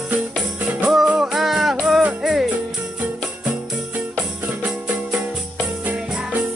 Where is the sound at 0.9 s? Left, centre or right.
Centre.